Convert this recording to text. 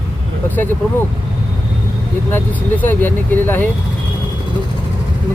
पक्षाचे प्रमुख एकनाथजी शिंदेसाहेब यांनी केलेलं आहे.